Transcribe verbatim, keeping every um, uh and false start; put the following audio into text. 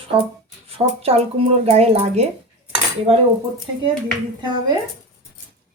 সব সব চাল কুমড়োর গায়ে লাগে। এবারে ওপর থেকে দিয়ে দিতে হবে।